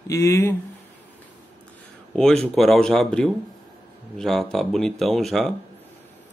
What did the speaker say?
E hoje o coral já abriu, já tá bonitão já.